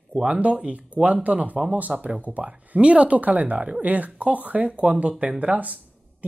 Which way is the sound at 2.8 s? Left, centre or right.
Right.